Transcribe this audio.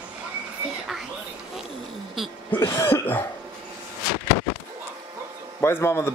Why is Mama the